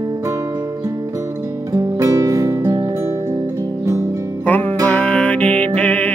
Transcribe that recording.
Om Mani.